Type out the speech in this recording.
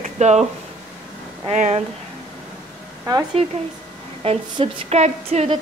Though, and I'll see you guys. And subscribe to the